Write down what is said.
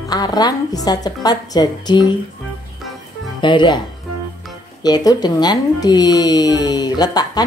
Arang bisa cepat jadi bara, yaitu dengan diletakkan.